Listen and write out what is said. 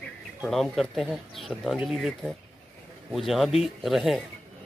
प्रणाम करते हैं, श्रद्धांजलि देते हैं। वो जहाँ भी रहें।